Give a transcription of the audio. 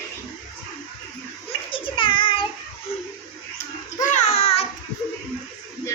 मटकीची डाळ, भात.